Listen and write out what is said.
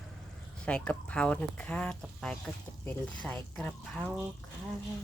ใส่กะเพรานะคะ ต่อไปก็จะเป็นใส่กระเพราค่ะ